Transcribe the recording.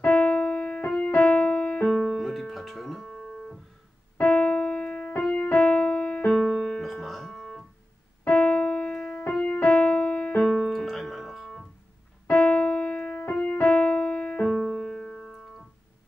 Nur die paar Töne. Nochmal. Und einmal noch.